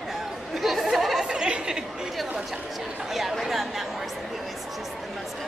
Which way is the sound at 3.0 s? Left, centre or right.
Centre.